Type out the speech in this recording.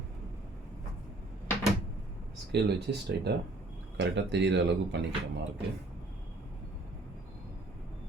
Scale வச்சு ஸ்ட்ரைட்டாக கரெக்டாக தெரிகிற அளவுக்கு பண்ணிக்கிற மார்க்கு.